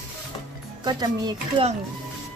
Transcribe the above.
ก็จะมีเครื่อง